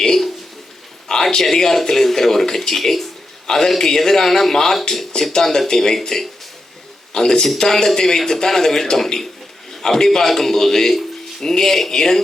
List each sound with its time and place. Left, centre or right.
1.0 s a man's voice: centre